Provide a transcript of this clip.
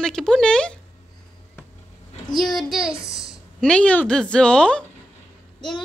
Bu ne? Yıldız. Ne yıldızı o?